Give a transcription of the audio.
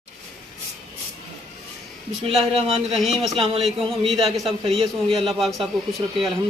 बिस्मिल्लाहिर्रहमानिर्रहीम। अस्सलाम वालेकुम। उम्मीद है कि सब खैरियत होंगे। अल्लाह पाक सबको खुश रखे।